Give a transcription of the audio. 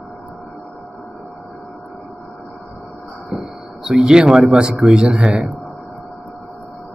सो ये हमारे पास इक्वेशन है।